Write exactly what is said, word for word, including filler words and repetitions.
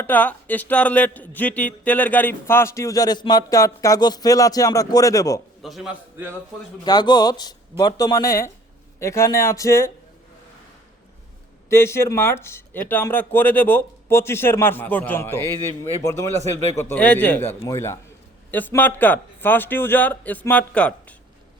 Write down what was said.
Starlet GT তেলের গাড়ি, first user, smart card, কাগজ ফেল আছে, আমরা করে দেব। দশই মার্চ দুই হাজার পঁচিশ পর্যন্ত। কাগজ বর্তমানে এখানে আছে তেইশের মার্চ, এটা আমরা করে দেব পঁচিশের মার্চ পর্যন্ত। এই যে এই ভদ্রমহিলা সেলফ ড্রাইভ করতে এই যে। মহিলা। Smart card, first user, smart card.